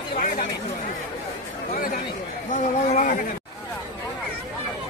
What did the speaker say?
வாங்க வாங்க வாங்க.